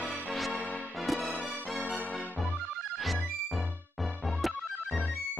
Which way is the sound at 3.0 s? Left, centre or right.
Centre.